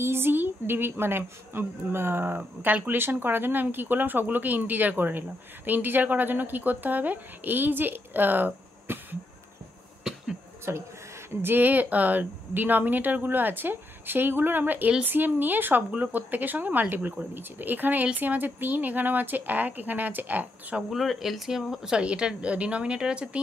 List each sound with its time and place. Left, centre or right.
0.0 s a woman's voice: right
10.7 s a man's voice: right
20.9 s speech: centre